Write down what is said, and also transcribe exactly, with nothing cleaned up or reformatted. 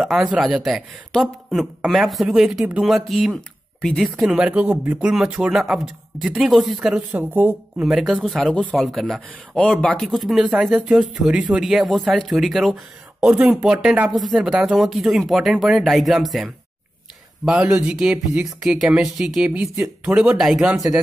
Answer आ जाता है। तो आप, मैं आप सभी को एक टिप दूंगा कि फिजिक्स के न्यूमेरिकल को बिल्कुल मत छोड़ना। आप जितनी कोशिश करो सबको न्यूमेरिकल्स को सारों को सॉल्व करना, और बाकी कुछ भी नहीं तो साइंस का थ्योरी थ्योरी है वो सारी थ्योरी करो। और जो इंपॉर्टेंट आपको सबसे बताना चाहूंगा कि जो इंपॉर्टेंट पॉइंट है डायग्राम्स हैं, बायोलॉजी के, फिजिक्स के, केमिस्ट्री के भी थोड़े बहुत डायग्राम्स है।